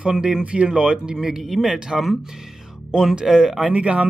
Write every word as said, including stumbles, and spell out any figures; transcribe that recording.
Von den vielen Leuten, die mir geemailt haben. Und äh, einige haben